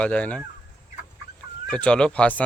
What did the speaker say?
যায় না। তো চলো ফার্স্ট।